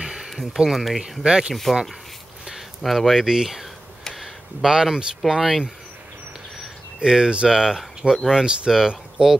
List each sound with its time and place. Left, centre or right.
0.0 s a sound: centre
0.3 s a sound: centre
0.7 s speech: centre
1.2 s speech: centre
1.5 s speech: centre
2.8 s speech: centre
4.1 s a sound: centre
4.7 s speech: centre
7.0 s speech: right